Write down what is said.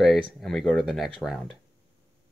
Phase, and we go to the next round.